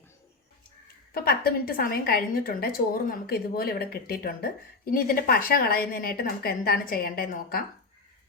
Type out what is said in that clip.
ഇപ്പോൾ 10 മിനിറ്റ് സമയം കഴിഞ്ഞിട്ടുണ്ട്. ചോറ് നമുക്ക് ഇതുപോലെ ഇവിടെ കിട്ടിയിട്ടുണ്ട്. ഇനി ഇതിന്റെ പശ കളയുന്നതിനായിട്ട് നമുക്ക് എന്താണ് ചെയ്യേണ്ടതെന്ന് നോക്കാം.